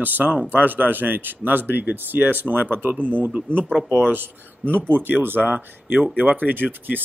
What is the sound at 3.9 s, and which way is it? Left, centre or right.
Speech, right.